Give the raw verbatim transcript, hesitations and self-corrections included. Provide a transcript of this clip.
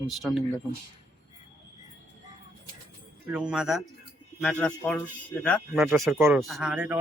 Standing দেখুন। এবং মাদা ম্যাট্রাস করস এটা। ম্যাট্রেসের করস। হ্যাঁ, আর এটা।